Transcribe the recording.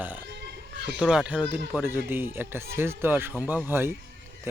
17-18 দিন পরে যদি একটা সেচ দেওয়া সম্ভব হয়।